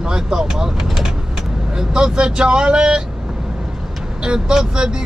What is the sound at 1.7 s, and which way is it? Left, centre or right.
Speech, right.